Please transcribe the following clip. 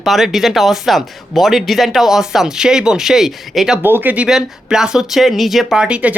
পাড়ের ডিজাইনটা অসাম, বডির ডিজাইনটাও অসাম, সেই বোন সেই। এটা বউকে দিবেন, প্লাস হচ্ছে নিজে পার্টিতে।